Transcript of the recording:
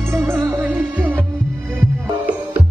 Tanpa.